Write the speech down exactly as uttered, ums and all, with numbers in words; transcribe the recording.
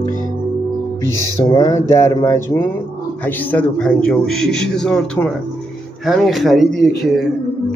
بیست تومن، در مجموع هشتصد و پنجاه و شش هزار تومن. همین خریدیه که.